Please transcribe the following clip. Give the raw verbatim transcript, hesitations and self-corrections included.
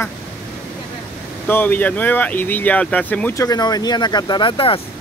Todo Villanueva y Villa Alta. ¿Hace mucho que no venían a Cataratas?